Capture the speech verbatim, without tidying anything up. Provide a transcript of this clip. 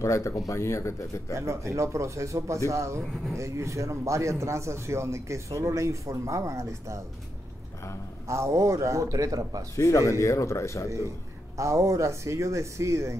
Esta compañía que, te, que está. En, lo, en los procesos pasados, ellos hicieron varias transacciones que solo le informaban al Estado. Ah. Ahora. Hubo tres traspasos. Sí, la vendieron otra, exacto. Sí. Ahora, si ellos deciden